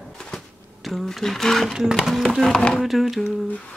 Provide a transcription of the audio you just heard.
Do, do, do, do, do, do, do, do.